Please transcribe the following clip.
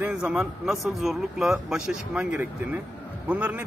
Zaman nasıl zorlukla başa çıkman gerektiğini, bunların.